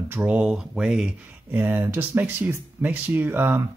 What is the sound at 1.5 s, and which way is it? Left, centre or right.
Speech, right.